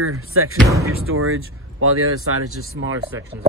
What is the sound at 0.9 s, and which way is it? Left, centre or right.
Speech, right.